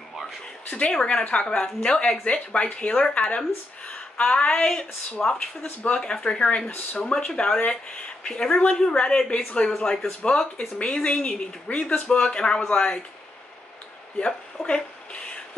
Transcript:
Marshall. Today we're going to talk about No Exit by Taylor Adams. I swapped for this book after hearing so much about it. Everyone who read it basically was like, this book is amazing, you need to read this book, and I was like, yep, okay.